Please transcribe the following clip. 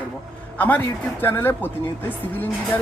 করব। আমার ইউটিউব চ্যানেলে প্রতিনিয়ত সিভিল ইঞ্জিনিয়ারিং।